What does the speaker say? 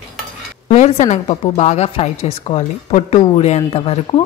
వేరుశనగపప్పు బాగా ఫ్రై చేసుకోవాలి, పొట్టు ఊడేంత వరకు.